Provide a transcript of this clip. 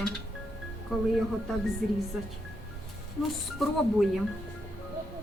Коли його так зрізати. Ну, спробуємо.